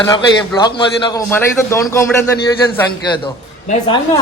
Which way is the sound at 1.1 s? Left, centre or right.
Centre.